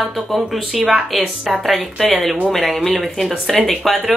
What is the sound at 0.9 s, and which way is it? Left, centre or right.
Speech, centre.